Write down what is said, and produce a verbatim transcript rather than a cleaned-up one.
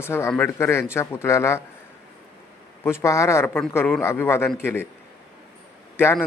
बाबासाहेब आंबेडकर यांच्या पुतळ्याला पुष्पहार अर्पण करून अभिवादन केले. त्यानंतर.